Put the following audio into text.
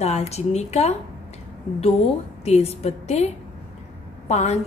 दालचीनी का, 2 तेज़ पत्ते, 5।